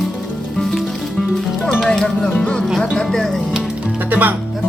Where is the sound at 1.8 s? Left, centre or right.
Centre.